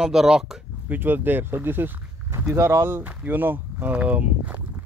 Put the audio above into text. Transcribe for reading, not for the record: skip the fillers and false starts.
Of the rock which was there. So these are all, you know,